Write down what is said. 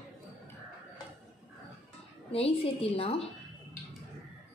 நெய் சேர்த்திடலாம்.